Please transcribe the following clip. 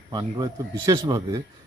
পান্ডুয়ায় তো বিশেষভাবে।